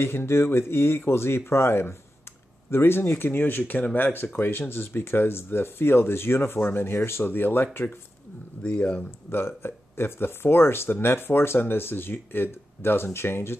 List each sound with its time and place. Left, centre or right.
0.0 s speech: left
8.6 s speech: left
9.3 s speech: left